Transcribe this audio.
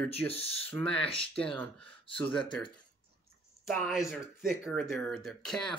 They're just smashed down so that their thighs are thicker, their calf.